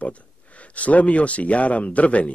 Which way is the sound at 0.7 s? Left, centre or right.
Left.